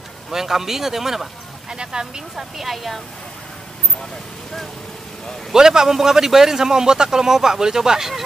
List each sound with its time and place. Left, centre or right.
0.3 s a man's voice: centre
2.5 s speech: centre
5.5 s a man's voice: centre